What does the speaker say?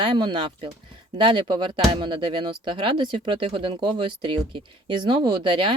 Навпіл. Далі повертаємо на 90 градусів проти годинкової стрілки і знову ударяємо.